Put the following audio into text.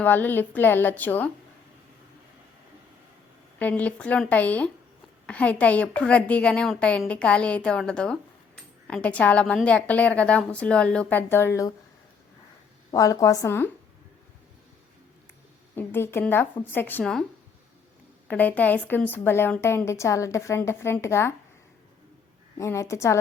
వాళ్ళు లిఫ్ట్లో వెళ్ళొచ్చు. రెండు లిఫ్ట్లు ఉంటాయి. అయితే అవి ఎప్పుడు రద్దీగానే ఉంటాయండి, ఖాళీ అయితే ఉండదు. అంటే చాలామంది ఎక్కలేరు కదా, ముసలి వాళ్ళు, పెద్దోళ్ళు, వాళ్ళ కోసం. ఇది కింద ఫుడ్ సెక్షను. ఇక్కడైతే ఐస్ క్రీమ్స్ భలే ఉంటాయండి, చాలా డిఫరెంట్ డిఫరెంట్గా. నేనైతే చాలా.